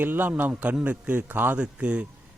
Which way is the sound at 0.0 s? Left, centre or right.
Right.